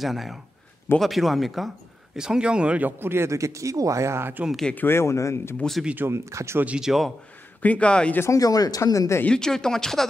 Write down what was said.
잖아요. 뭐가 필요합니까? 성경을 옆구리에도 이렇게 끼고 와야 좀 이렇게 교회 오는 모습이 좀 갖추어지죠. 그러니까 이제 성경을 찾는데 일주일 동안 찾아.